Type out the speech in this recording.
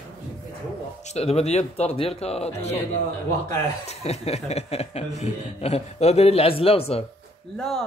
دابا هي الدار ديالك؟ واقع. هذا العزلة وصافي. لا.